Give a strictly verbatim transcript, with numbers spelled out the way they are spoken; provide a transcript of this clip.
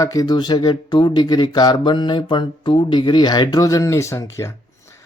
કીધું છે કે two degree carbon નહીં પણ ટુ ડિગ્રી હાઇડ્રોજનની સંખ્યા.